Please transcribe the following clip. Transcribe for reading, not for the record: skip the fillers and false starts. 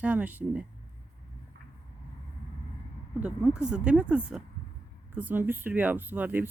Devam et şimdi. Bu da bunun kızı değil mi kızı? Kızımın bir sürü yavrusu vardı.